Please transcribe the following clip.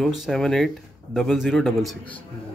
780066।